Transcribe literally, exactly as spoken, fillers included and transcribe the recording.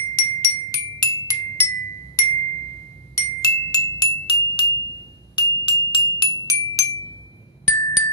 (no speech)